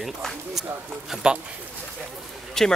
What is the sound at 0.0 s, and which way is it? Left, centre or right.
Speech, centre.